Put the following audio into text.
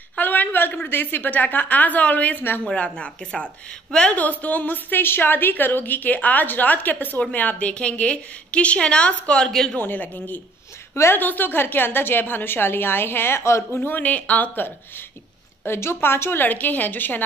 Hello and welcome to Desi Pataka. As always मैं हूं आराधना आपके साथ। दोस्तों, मुझसे शादी करोगी के आज रात के एपिसोड में आप देखेंगे कि शहनाज कौर गिल रोने लगेंगी। दोस्तों, घर के अंदर जय भानुशाली आए हैं और उन्होंने आकर जो पांचों लड़के हैं जो शहनाज